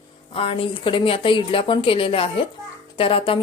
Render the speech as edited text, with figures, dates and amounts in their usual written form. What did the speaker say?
आणि इकडे मी आता इडल्या पण केलेल्या आहेत. तर आता मी